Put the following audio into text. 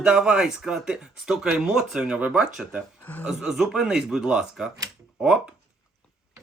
Давай, склати. Стільки емоцій у нього, ви бачите? Зупинись, будь ласка. Оп.